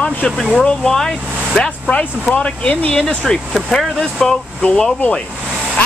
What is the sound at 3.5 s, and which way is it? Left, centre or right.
Speech, centre.